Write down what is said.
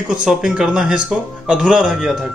कुछ शॉपिंग करना है, इसको अधूरा रह गया था।